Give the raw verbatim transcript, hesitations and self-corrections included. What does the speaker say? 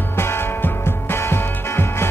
(no speech)